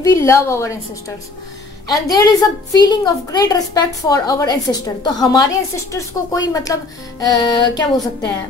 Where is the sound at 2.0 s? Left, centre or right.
Centre.